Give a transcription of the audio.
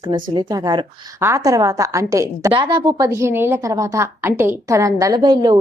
సునీత గారు ఆ తర్వాత అంటే దాదాపు 15 ఏళ్ల తర్వాత అంటే తన 40లో.